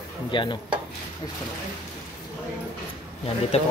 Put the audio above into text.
Indiano. Yan, dito po.